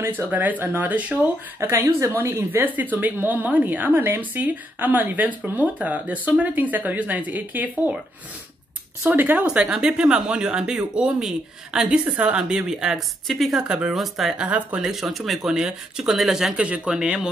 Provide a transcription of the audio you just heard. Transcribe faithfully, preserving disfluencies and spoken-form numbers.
To organize another show. I can use the money, invest it to make more money. I'm an M C, I'm an events promoter. There's so many things I can use ninety-eight K for. So the guy was like, "Ambe, pay my money, Ambe, you owe me." And this is how Ambe reacts. Typical Cameroon style. I have connection. Tu me connais, tu connais les gens que je connais.